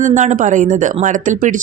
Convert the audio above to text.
നിന്നാണ് പറയുന്നത്. മരത്തിൽ പിടിച്ച്.